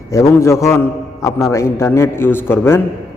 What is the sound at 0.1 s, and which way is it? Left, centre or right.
A man's voice, centre.